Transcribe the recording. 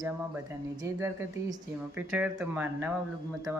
મજામાં? બધાને જય દ્વારકાધીશ, જય માં પેઠળ. તો મારા નવા બ્લોગમાં તમારું.